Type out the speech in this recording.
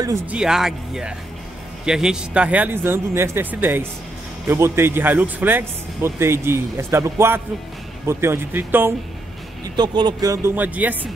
Olhos de águia que a gente está realizando nesta S10. Eu botei de Hilux Flex, botei de SW4, botei uma de Triton e tô colocando uma de S10.